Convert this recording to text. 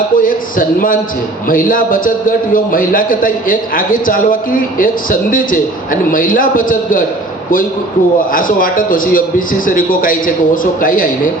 को एक सन्मान छे. महिला बचत गट यो महिला के ताई एक आगे चालवा की एक संधी छे. आणि महिला बचत गट कोई असो वाटत होशी यो बीसी सरीको काही छे की ओसो काही आहे नाही.